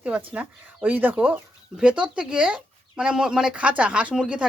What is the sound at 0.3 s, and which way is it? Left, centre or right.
Speech, right.